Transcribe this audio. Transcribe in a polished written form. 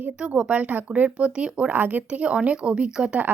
যেহেতু গোপাল ঠাকুরের প্রতি ওর আগের থেকে অনেক অভিজ্ঞতা।